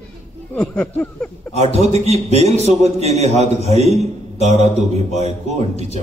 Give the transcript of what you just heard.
आठवते की बेल सोबत केली हात घाई, दारात उभी बायको आणि तिच्या.